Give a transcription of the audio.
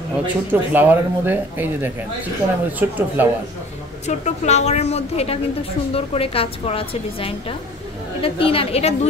ছোট্ট ফ্লাওয়ারের মধ্যে এই যে দেখেন, চিকনের মধ্যে ছোট্ট ফ্লাওয়ার, ছোট্ট ফ্লাওয়ারের মধ্যে এটা কিন্তু সুন্দর করে কাজ করা আছে ডিজাইনটা। এটা 3 আনা, এটা 2।